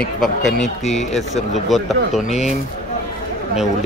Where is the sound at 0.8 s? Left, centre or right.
Left.